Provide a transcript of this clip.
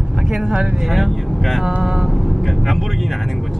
아, 걔는 사륜이에요? 사륜이에요. 그러니까 람보르기니는 아는 거지.